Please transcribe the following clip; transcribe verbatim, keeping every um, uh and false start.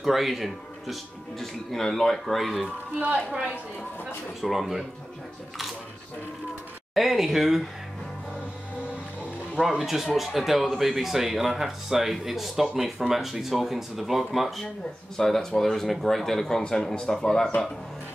Grazing, just, just you know, light grazing. Light grazing. That's what That's all I'm doing. Anywho, right, we just watched Adele at the B B C, and I have to say it stopped me from actually talking to the vlog much, so that's why there isn't a great deal of content and stuff like that. But